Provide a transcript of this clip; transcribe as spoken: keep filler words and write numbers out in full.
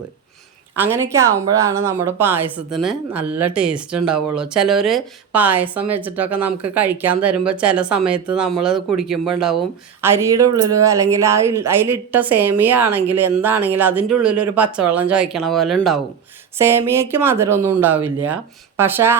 അങ്ങനെയൊക്കെ ആകുമ്പോഴാണ് നമ്മുടെ പായസത്തിന് നല്ല ടേസ്റ്റ് ഉണ്ടാവുള്ളൂ. ചിലർ പായസം വെച്ചിട്ടൊക്കെ നമുക്ക് കഴിക്കാൻ തരുമ്പോൾ ചില സമയത്ത് നമ്മൾ കുടിക്കുമ്പോൾ ഉണ്ടാവും അരിയുടെ ഉള്ളിൽ അല്ലെങ്കിൽ ആ അതിലിട്ട സേമിയ ആണെങ്കിൽ എന്താണെങ്കിലും അതിന്റെ ഉള്ളിലൊരു പച്ചവെള്ളം ചുവയ്ക്കണ പോലെ ഉണ്ടാവും. സേമിയയ്ക്ക് മധുരമൊന്നും ഉണ്ടാവില്ല, പക്ഷേ.